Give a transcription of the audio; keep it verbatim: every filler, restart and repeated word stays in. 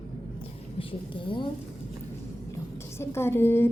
보실게요. 이렇게 색깔을.